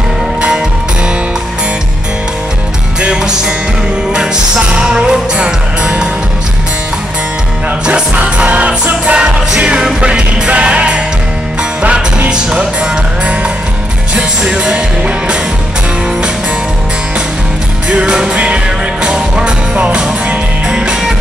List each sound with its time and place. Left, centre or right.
3.0 s music: centre
7.8 s music: right
14.1 s music: centre
17.8 s music: centre